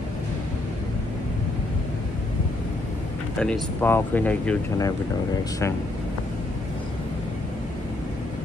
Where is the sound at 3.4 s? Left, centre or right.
Centre.